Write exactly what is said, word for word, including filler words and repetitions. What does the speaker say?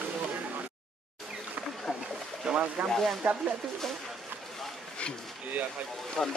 ចាំមកកម្មពីចាប់លាក់ទឹកទៅ។